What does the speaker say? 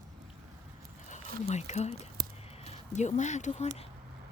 Oh my God เยอะมากทุกคน